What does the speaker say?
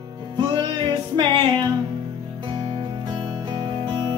A foolish man.